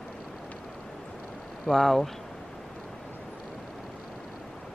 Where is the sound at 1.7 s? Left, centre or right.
Centre.